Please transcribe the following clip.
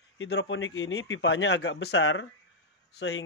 Hidroponik ini pipanya agak besar sehingga